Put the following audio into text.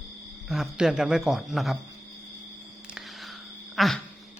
นะครับ เตือนกันไว้ก่อนนะครับ อ่ะ